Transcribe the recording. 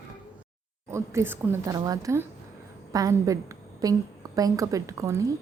ఒత్తేసుకున్న తర్వాత పెంక పెట్టుకొని.